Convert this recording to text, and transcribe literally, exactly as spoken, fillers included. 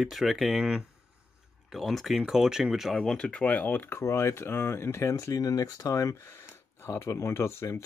Tracking, the on-screen coaching, which I want to try out quite uh, intensely in the next time. Heart rate monitors, same.